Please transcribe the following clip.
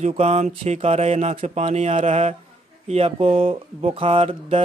जुकाम, छींक आ रहा है या नाक से पानी आ रहा है, ये आपको बुखार, दर्द।